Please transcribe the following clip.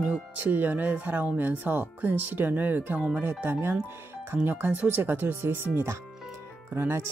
6, 7년을 살아오면서 큰 시련을 경험을 했다면 강력한 소재가 될 수 있습니다. 그러나